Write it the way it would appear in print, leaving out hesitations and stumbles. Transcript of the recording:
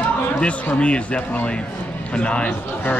This for me is definitely a 9. Very